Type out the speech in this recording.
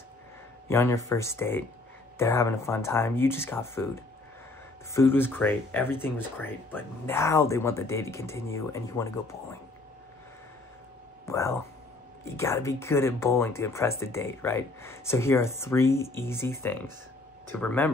You're on your first date, they're having a fun time, you just got food. The food was great, everything was great, but now they want the date to continue and you want to go bowling. Well, you got to be good at bowling to impress the date, right? So here are three easy things to remember.